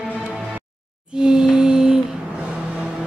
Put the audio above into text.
Sí.